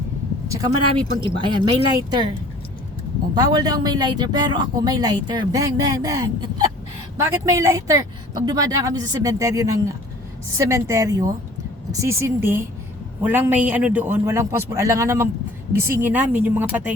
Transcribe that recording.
Tsaka marami pang iba. Ayan, may lighter. O, bawal daw ang may lighter, pero ako may lighter. Bang, bang, bang. Bakit may lighter? Pag dumadaan kami sa sementeryo, magsisindi, walang may ano doon, walang posporo. Alangan naman gisingin namin yung mga patay.